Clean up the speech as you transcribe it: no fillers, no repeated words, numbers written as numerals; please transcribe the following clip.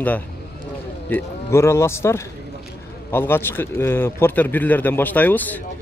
Көрө аласыздар. Алгачкы Портер бирлерден баштайбыз.